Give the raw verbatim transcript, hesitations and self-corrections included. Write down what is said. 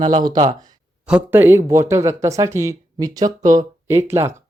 म्हणाला होता, फक्त एक बॉटल रक्तासाठी मी चक्क एक लाख.